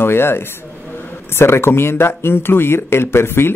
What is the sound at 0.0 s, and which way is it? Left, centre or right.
Speech, left.